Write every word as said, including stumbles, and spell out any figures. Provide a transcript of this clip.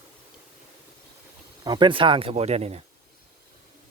เอาเป็นสร้างซะบ่เดี๋ยวนี้เนี่ย